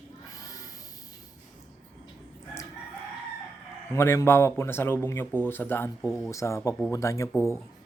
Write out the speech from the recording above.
Kung halimbawa po nasalubong nyo po sa daan po o sa papupuntahan nyo po.